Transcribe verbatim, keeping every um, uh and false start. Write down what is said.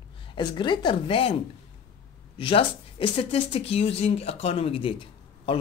Is greater than just a statistic using economic data.